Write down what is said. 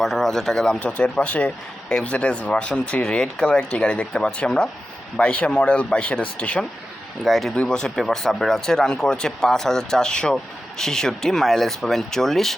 18,000 টাকা দাম চাচ্ছে। এর পাশে FZS version 3 red colour একটি গাড়ি দেখতে পাচ্ছি আমরা, 22-এর মডেল, 22-এর রেজিস্ট্রেশন। গাড়িটি 2 বছর পেপার আপডেট আছে। রান করেছে 5466, মাইলেজ পাবেন 40।